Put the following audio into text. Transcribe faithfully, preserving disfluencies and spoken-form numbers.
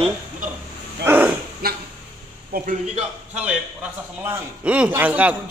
Muter. Nah, mobil ini kok selip, rasa semelang. Hmm, angkat.